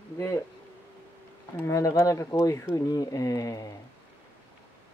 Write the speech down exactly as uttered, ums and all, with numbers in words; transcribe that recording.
で、まあ、なかなかこういうふうに、えー。